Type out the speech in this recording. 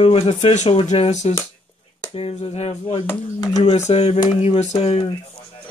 With official Genesis games that have like USA, made in USA, or.